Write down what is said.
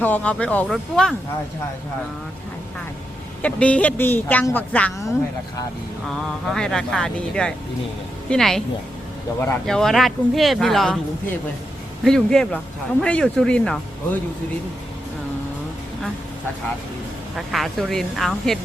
ทองเอาไปออกรถพ่วง ใช่ใช่ใช่ อ๋อใช่ใช่เฮ็ดดีเฮ็ดดีจังบักสัง เขาให้ราคาดี อ๋อเขาให้ราคาดีด้วย ที่นี่ไง ที่ไหน เนี่ยเยาวราช เยาวราชกรุงเทพนี่เหรอ ใช่อยู่กรุงเทพไง ไม่อยู่กรุงเทพเหรอ ใช่ เขาไม่ได้อยู่สุรินทร์เหรอ เอออยู่สุรินทร์ อ๋ออ่ะ สาขาสุรินทร์ สาขาสุรินทร์เอาเฮ็ด